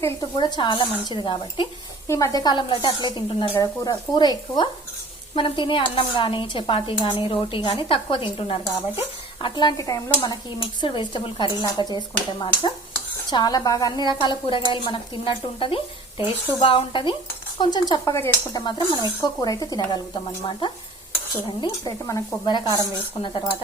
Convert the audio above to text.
Health కూడా చాలా మంచిది కాబట్టి ఈ మధ్యకాలంలో అయితే అట్లే తింటున్నారు కదా, కూర ఎక్కువ మనం తినే అన్నం కానీ చపాతీ కానీ రోటీ కానీ తక్కువ తింటున్నారు కాబట్టి అట్లాంటి టైంలో మనకి mixed vegetable curry లాగా చేసుకుంటే మాత్రం చాలా బాగా అన్ని రకాల కూరగాయలు మనకు తిన్నట్టు ఉంటుంది, టేస్ట్ బాగుంటుంది. కొంచెం చప్పగా చేసుకుంటే మాత్రం మనం ఎక్కువ కూర అయితే తినగలుగుతాం అనమాట. చూడండి, ఇప్పుడైతే మనం కొబ్బరి కారం వేసుకున్న తర్వాత.